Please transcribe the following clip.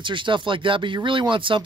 Or stuff like that, but you really want something.